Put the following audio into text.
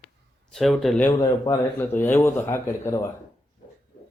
છેવટે લેવરાયો પાર, એટલે તો એ આવ્યો તો હાકડ કરવા.